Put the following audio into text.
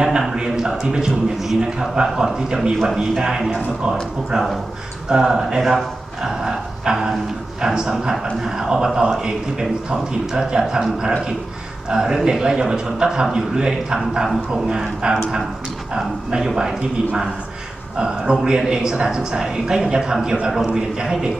นำเรียนต่อที่ประชุมอย่างนี้นะครับ ว่าก่อนที่จะมีวันนี้ได้เนี่ยเมื่อก่อนพวกเราก็ได้รับ การสัมผัสปัญหาอบตเองที่เป็นท้องถิ่นก็จะทำภารกิจเรื่องเด็กและเยาวชนก็ทำอยู่เรื่อยทำตามโครงงานตาม นโยบายที่มีมา โรงเรียนเองสถานศึกษาเองก็อยากจะทำเกี่ยวกับโรงเรียนจะให้เด็ก